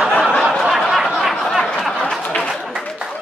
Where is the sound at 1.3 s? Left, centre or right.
Centre.